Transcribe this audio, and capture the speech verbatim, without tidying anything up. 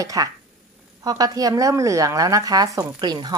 ค่ะ พอกระเทียมเริ่มเหลืองแล้วนะคะ ส่งกลิ่นห